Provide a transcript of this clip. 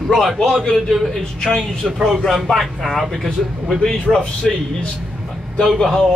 Right, what I'm going to do is change the programme back now, because with these rough seas, Dover Harbour.